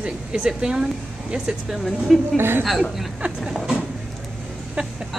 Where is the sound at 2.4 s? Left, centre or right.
Right.